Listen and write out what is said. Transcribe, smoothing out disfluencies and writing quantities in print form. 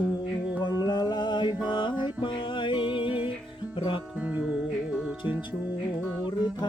วงละลายหายไป รักคงอยู่ชื่นชู หรือไท